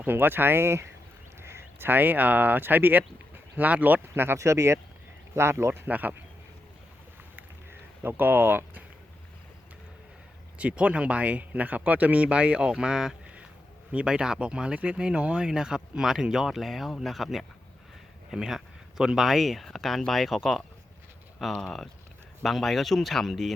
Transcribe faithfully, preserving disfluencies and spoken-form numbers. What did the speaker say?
ผมก็ใช้ ใช้ใช้ บี เอส ลาดรถนะครับ เชื้อ บี เอส ลาดรถนะครับ แล้วก็ ฉีดพ่นทางใบนะครับ ก็จะมีใบออกมา มีใบดาบออกมาเล็กๆน้อยๆนะครับ มาถึงยอดแล้วนะครับเนี่ย เห็นไหมฮะส่วนใบอาการใบเขาก็ บางใบก็ชุ่มฉ่ำดี